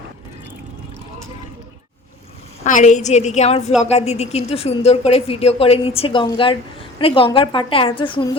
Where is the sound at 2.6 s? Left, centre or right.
Left.